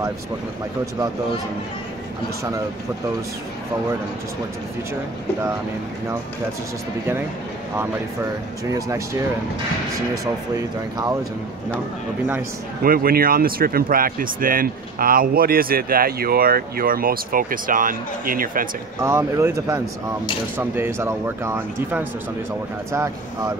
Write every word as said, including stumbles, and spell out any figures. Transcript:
I've spoken with my coach about those, and I'm just trying to put those forward and just work to the future. And uh, I mean, you know, that's just the beginning. I'm ready for juniors next year and seniors hopefully during college, and you know, it'll be nice. When, when you're on the strip in practice, then uh, what is it that you're, you're most focused on in your fencing? Um, it really depends. Um, there's some days that I'll work on defense. There's some days I'll work on attack. Uh,